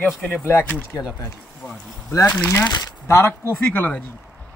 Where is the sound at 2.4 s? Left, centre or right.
Left.